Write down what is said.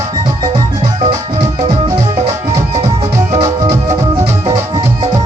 (no speech)